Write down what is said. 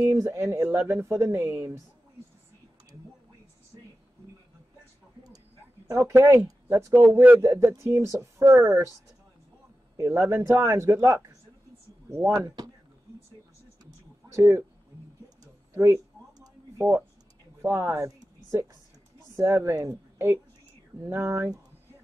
And 11 for the names. Okay, let's go with the teams first. 11 times. Good luck. 1, 2, 3, 4, 5, 6, 7, 8, 9,